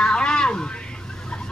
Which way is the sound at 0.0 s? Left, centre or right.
Left.